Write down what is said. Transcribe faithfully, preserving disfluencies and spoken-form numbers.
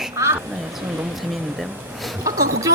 네, 지금 너무 재미있는데요. 아까 걱정.